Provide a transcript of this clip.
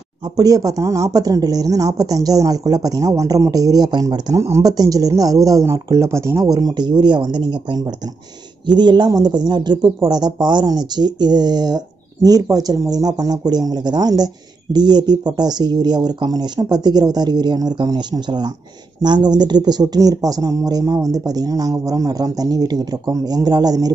அப்படியே பார்த்தோம்னா 42லேருந்து 45வது நாளுக்குள்ளே பார்த்தீங்கன்னா 1.5 மூட்டை யூரியா பயன்படுத்தணும். 55லேருந்து 60வது நாட்குள்ளே பார்த்தீங்கன்னா 1 மூட்டை யூரியா வந்து நீங்கள் பயன்படுத்தணும். இது எல்லாம் வந்து பார்த்திங்கன்னா ட்ரிப்பு போடாத பார் அணைச்சி இது நீர் பாய்ச்சல் மூலிமா பண்ணக்கூடியவங்களுக்கு தான் இந்த DAP potassium urea ஒரு காம்பினேஷனும், 10க்கு 26 யூரியான்னு ஒரு காம்பினேஷனும் சொல்லலாம். நாங்கள் வந்து ட்ரிப்பு சொட்டு நீர் பாசனம் மூலியமாக வந்து பார்த்திங்கன்னா நாங்கள் உரம் இடுறோம், தண்ணி விட்டுக்கிட்டு இருக்கோம். எங்களால் அதுமாரி.